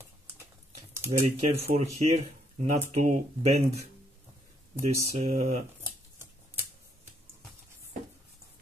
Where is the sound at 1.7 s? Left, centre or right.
Right.